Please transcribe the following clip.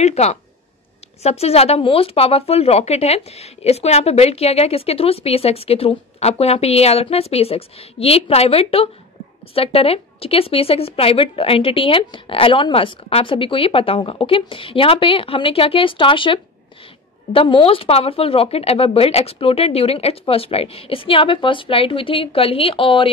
का सबसे ज्यादा most powerful rocket है। इसको यहाँ पे बिल्ड किया गया किसके through? Space x के थ्रू। आपको यहाँ पे ये याद रखना है, स्पेस एक्स ये एक प्राइवेट सेक्टर है, ठीक है, space x private entity है, एलॉन मस्क, आप सभी को ये पता होगा। ओके, यहाँ पे हमने क्या किया, Starship the most powerful rocket ever build exploded during its first flight. इसकी यहाँ पे फर्स्ट फ्लाइट हुई थी कल ही और।